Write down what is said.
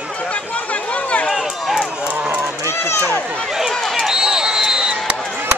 Oh, make the tackle.